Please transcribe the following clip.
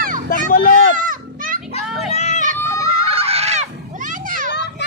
Takbo, Lot! Wala na!